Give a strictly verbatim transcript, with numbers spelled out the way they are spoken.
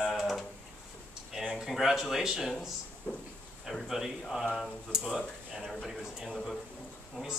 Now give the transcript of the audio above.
Uh, and congratulations, everybody, on the book and everybody who's in the book. Let me